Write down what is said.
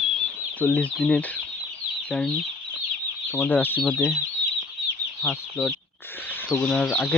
40 দিনের জার্নি। তোমাদের আশীর্বাদে ফার্স্ট লট সগুনার আগে।